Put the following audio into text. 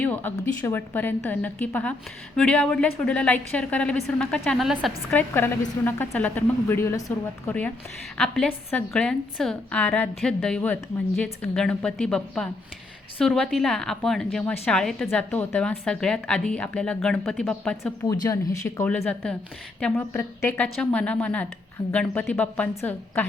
अगदी शेवटपर्यंत नक्की पहा. व्हिडिओ आवडल्यास व्हिडिओला लाईक, शेअर करायला विसरू नका. चॅनलला सबस्क्राईब करायला विसरू नका. चला तर मग व्हिडिओला सुरुवात करूया. आपल्या सगळ्यांचं आराध्य दैवत म्हणजेच गणपती बाप्पा. सुरुवातीला आपण जेव्हा शाळेत जातो तेव्हा सगळ्यात आधी आपल्याला गणपती बाप्पाचं पूजन हे शिकवलं जातं. त्यामुळं प्रत्येकाच्या मनामनात गणपती बाप्पांचं काही.